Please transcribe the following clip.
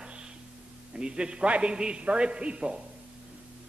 And he's describing these very people.